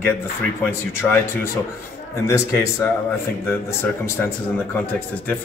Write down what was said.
Get the 3 points you try to. So in this case, I think the circumstances and the context is different.